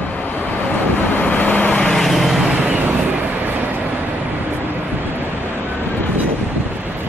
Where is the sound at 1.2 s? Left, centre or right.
Left.